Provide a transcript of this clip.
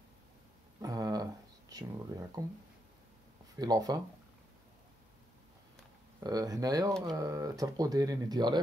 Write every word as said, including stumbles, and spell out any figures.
آه شنو نوريها لكم في la fin. آه هنايا آه تلقوا دايرين dialecte.